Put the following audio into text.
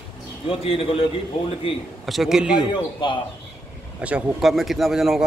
यो 3 kilo की फूल की। अच्छा, किल्ली। ये हुक्का। अच्छा, हुक्का में कितना वजन होगा?